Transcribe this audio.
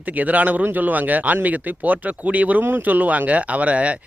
எதிரானவரும் சொல்லுவாங்க, ஆன்மீகத்தை போற்றக்கூடியவரும் சொல்லுவாங்க. அவரை